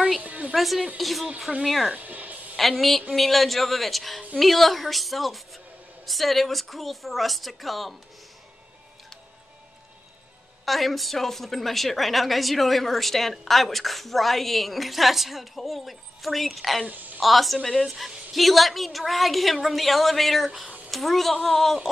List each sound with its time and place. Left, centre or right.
0.2 s a sound: right
0.9 s a woman's voice: centre
2.0 s music: right
2.5 s a woman's voice: centre
10.6 s a woman's voice: centre
16.8 s a woman's voice: right
17.2 s a woman's voice: centre